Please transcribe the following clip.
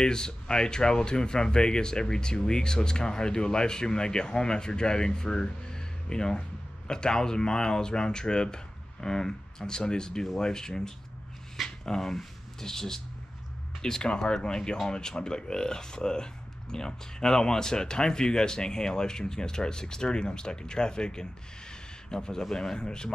I travel to and from Vegas every 2 weeks, so it's kind of hard to do a live stream when I get home after driving for, you know, 1,000 miles round trip on Sundays to do the live streams. It's kind of hard when I get home. I just want to be like, ugh, you know. And I don't want to set a time for you guys saying, hey, a live stream's going to start at 6:30 and I'm stuck in traffic and, you know, up anyway. There's